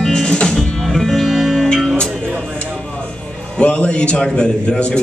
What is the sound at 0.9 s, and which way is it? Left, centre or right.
Music, centre.